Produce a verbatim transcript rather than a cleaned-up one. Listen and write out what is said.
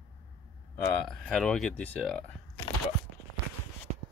Alright, how do I get this out?